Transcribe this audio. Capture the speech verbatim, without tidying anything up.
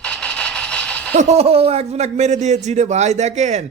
ও, একজনাক মেরে দিয়েছি রে ভাই, দেখেন।